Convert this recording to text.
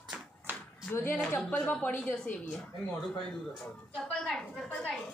જોજે, એને ચપ્પલમાં પડી જશે એવી એ. એનું મોઢું ખાઈ દૂર રખાવજો. ચપ્પલ કાઢ, ચપ્પલ કાઢ.